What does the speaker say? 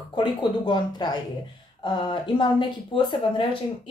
Koliko dugo on traje? Ima li neki poseban režim?